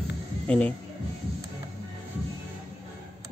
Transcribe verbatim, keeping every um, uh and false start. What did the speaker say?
Ini.